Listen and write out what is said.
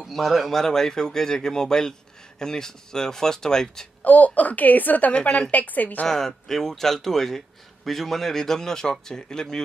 મારા વાઈફ એવું કહે છે કે મોબાઈલ એમની ફર્સ્ટ વાઈફ છે. ઓ ઓકે, સો તમે પણ આમ ટેક સેવી છો. હા, એવું ચાલતું હોય છે. બીજું, મને રિધમનો શોખ છે, એટલે.